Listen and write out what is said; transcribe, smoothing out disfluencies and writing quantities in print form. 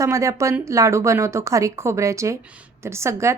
मध्ये आपण लाडू बनवतो खारीक खोबऱ्याचे, तर सगळ्यात.